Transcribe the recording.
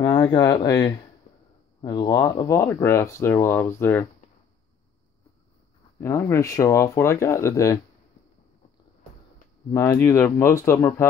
And I got a lot of autographs there while I was there. And I'm going to show off what I got today. Mind you, most of them are